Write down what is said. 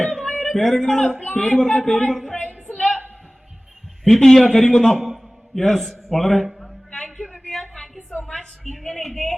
പേരെങ്ങനെയാണ്? പേര് പറഞ്ഞ, പേര് പറഞ്ഞ. വിബിയ കരിങ്കുന്നം. യെസ്, വളരെ. Thank you, Viviya, thank you so much. ഇങ്ങനെ ഇതേ.